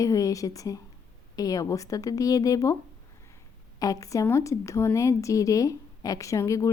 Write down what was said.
হয়ে এসেছে। এই অবস্থাতে দিয়ে দেব 1 চামচ ধনে জিরে একসঙ্গে গুঁড়ো।